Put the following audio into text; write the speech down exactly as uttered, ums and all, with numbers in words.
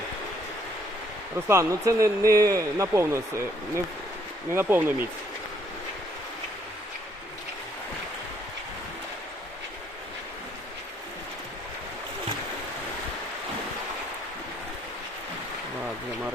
Руслан, ну це не, не на повну, с- не, не на повну міць. Ладно.